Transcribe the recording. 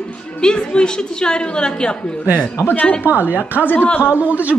Biz bu işi ticari olarak yapmıyoruz. Evet ama çok pahalı ya. Kaz eti pahalı olduğu için.